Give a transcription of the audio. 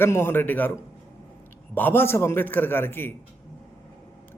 జగన్మోహన్ రెడ్డి గారు బాబాసాహెబ్ అంబేద్కర్ గారికి.